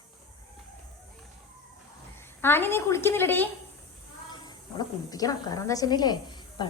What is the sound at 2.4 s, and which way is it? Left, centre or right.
A woman's voice, centre.